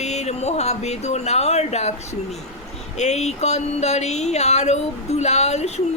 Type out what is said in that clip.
মহাবেদনার ডাক শুনি। এই কন্দরে আরব দুলাল শুনি।